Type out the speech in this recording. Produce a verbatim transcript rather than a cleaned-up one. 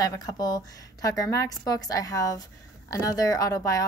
I have a couple Tucker Max books. I have another autobiography.